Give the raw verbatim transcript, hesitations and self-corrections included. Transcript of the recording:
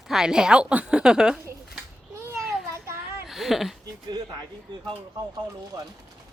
ถ่ายแล้ว นี่ไงอุปกรณ์ กิ้งกือถ่ายกิ้งกือเข้าเข้าเข้ารูก่อน